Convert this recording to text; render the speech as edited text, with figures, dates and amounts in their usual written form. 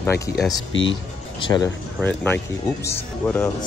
Nike SB, cheddar print Nike. Oops. What else?